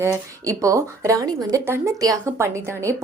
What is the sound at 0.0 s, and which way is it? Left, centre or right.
Speech, right.